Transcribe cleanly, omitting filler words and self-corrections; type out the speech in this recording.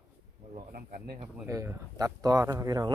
มาเลาะน้ำกันเนี่ยครับมื้อนี้ เออตัดต่อนะครับพี่น้อง